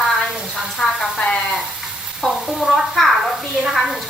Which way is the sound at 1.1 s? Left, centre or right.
Left.